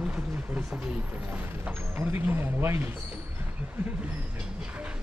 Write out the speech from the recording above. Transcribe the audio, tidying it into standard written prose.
的にこれすげえいいと思うんだけど。俺的にね、ワイリー好き。